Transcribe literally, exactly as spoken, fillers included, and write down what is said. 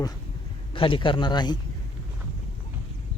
खाली करणार आहे.